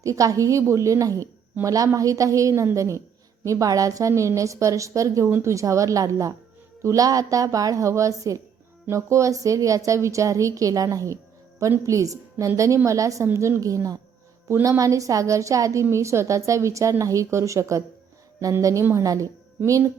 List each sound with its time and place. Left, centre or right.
0.0 s a woman's voice: right